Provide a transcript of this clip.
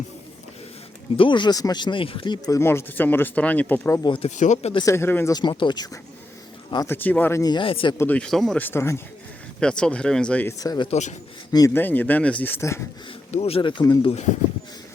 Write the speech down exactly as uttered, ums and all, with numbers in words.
Дуже смачний хліб, ви можете в цьому ресторані попробувати. Всього п'ятдесят гривень за шматочок. А такі варені яйця, як подають в тому ресторані, п'ятсот гривень за яйце, ви теж ніде, ніде не з'їсте. Дуже рекомендую.